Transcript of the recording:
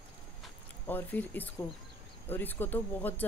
और फिर इसको, और इसको तो बहुत।